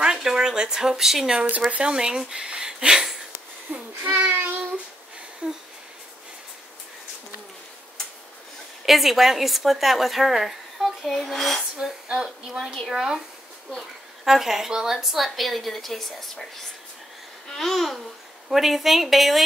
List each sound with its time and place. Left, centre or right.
0.0 s speech: centre
1.7 s speech: right
3.7 s a sound: right
4.4 s child singing: right
5.4 s a sound: right
8.8 s a woman's voice: centre
12.1 s speech: centre
14.2 s a woman's voice: centre
17.5 s a woman's voice: centre